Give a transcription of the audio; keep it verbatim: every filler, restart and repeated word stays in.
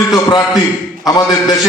প্রার্থী আমাদের দেশে।